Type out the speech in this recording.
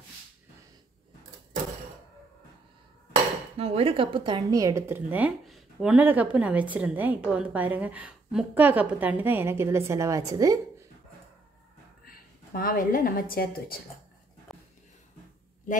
நான் ஒரு கப்பு தண்ணி எடுத்திருந்தேன், 1.5 கப்பு நான் வச்சுருந்தேன். இப்போ வந்து பாருங்கள், 3/4 கப்பு தண்ணி தான் எனக்கு இதில் செலவாச்சுது. மாவெல்லாம் நம்ம சேர்த்து வச்சிடலாம்.